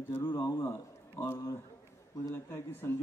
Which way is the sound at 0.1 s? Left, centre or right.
Left.